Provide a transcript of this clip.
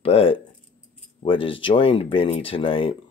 But what has joined Benny tonight